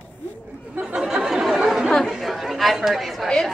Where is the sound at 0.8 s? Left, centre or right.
Centre.